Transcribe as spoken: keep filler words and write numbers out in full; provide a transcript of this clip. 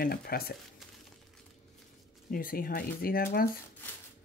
I'm gonna press it. You see how easy that was?